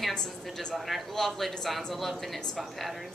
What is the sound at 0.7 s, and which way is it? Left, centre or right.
A woman's voice, centre.